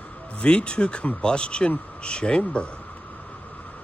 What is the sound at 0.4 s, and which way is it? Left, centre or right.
A man's voice, left.